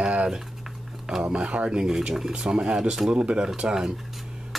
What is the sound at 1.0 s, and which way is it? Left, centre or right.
Speech, centre.